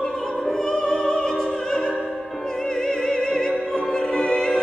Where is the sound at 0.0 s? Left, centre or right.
Centre.